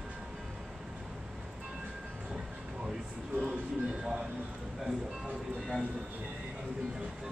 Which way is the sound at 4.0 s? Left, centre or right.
Centre.